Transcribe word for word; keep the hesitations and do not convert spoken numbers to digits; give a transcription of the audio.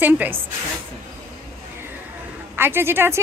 Same price. আরেকটা যেটা আছে।